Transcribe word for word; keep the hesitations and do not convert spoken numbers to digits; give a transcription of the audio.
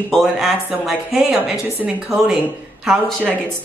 And ask them like, hey, I'm interested in coding. How should I get